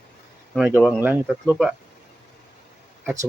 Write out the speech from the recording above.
Na may gawa ang langit at lupa. At